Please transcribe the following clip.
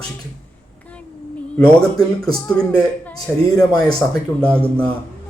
ലോകത്തിൽ ക്രിസ്തുവിന്റെ ശരീരമായ സഭയ്ക്കുണ്ടാകുന്ന